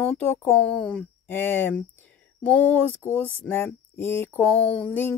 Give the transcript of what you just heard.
Junto com musgos, né? E com